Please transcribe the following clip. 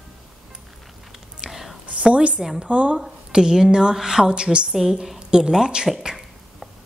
For example, do you know how to say electric?